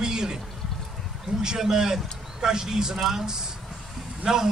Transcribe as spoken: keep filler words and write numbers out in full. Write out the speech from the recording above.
Chvíli můžeme každý z nás.